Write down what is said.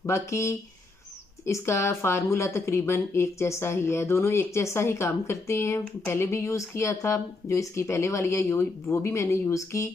बाकी इसका फार्मूला तकरीबन एक जैसा ही है, दोनों एक जैसा ही काम करते हैं। पहले भी यूज़ किया था, जो इसकी पहले वाली है वो भी मैंने यूज़ की।